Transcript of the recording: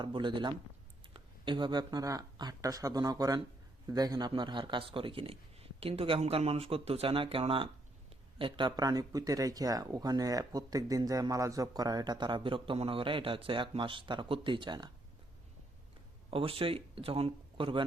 বলে দিলাম। এভাবে আপনারা হাড়টা সাধনা করেন, দেখেন আপনার হাড় কাজ করে কি নেই। কিন্তু এখনকার মানুষ করতেও চায় না, কেননা একটা প্রাণী পুঁতে রেখে ওখানে প্রত্যেক দিন যায় মালা জপ করা, এটা তারা বিরক্ত মনে করে। এটা হচ্ছে এক মাস তারা করতেই চায় না। অবশ্যই যখন করবেন।